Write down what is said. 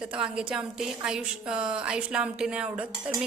तर वांग्याची आमटी आयुषला आमटी नाही आवडत, तर मी.